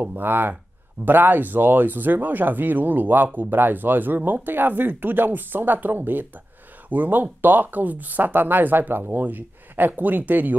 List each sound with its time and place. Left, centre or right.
0.0 s speech: right